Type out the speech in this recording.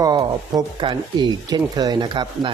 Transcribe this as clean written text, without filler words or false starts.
ก็พบกันอีกเช่นเคยนะครับใน